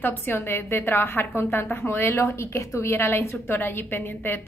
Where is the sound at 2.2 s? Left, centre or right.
Left.